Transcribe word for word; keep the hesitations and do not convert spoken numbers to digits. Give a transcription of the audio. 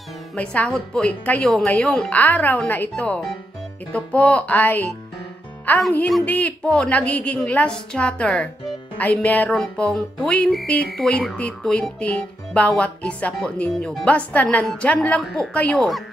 May sahod po kayo ngayong araw na ito. Ito po ay ang hindi po nagiging last chatter ay meron pong twenty, twenty, twenty bawat isa po ninyo. Basta nandyan lang po kayo.